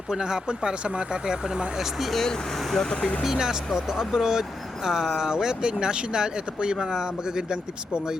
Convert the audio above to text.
Po ng hapon para sa mga tataya po ng mga STL, Lotto Pilipinas, Lotto Abroad, Jueteng, National. Ito po yung mga magagandang tips po ngayon.